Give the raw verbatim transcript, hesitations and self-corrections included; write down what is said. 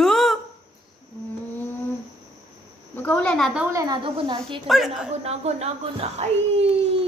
Maka ulai na da ulai na do gona ke ka na go na go na go na ai.